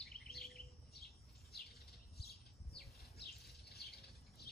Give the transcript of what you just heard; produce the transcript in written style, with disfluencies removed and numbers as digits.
(no speech)